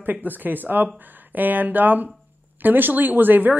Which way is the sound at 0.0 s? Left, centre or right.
Right.